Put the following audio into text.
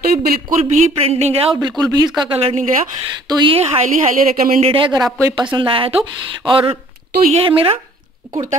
तो ये बिल्कुल भी प्रिंट नहीं गया और बिल्कुल भी इसका कलर नहीं गया। तो ये highly highly recommended है अगर आपको ये पसंद आया तो। और तो ये है मेरा कुर्ता।